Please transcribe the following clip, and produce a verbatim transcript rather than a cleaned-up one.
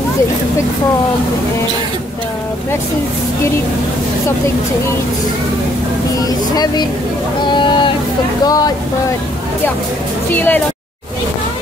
That you can pick from, and uh, Max is getting something to eat. He's having, uh, I forgot, but yeah, see you later.